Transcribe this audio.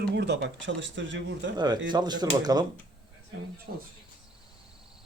Burada bak, çalıştırıcı burada. Evet, çalıştır bakalım. Tamam, çalıştır.